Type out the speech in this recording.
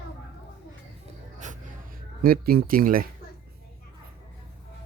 งึดจริง ๆ เลย